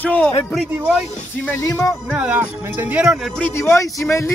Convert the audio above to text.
El Pretty Boy, si me limo, nada. ¿Me entendieron? El Pretty Boy, si me limo.